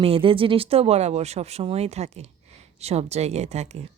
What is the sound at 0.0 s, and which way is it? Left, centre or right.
A woman's voice, right.